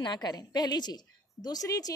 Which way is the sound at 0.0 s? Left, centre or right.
Left.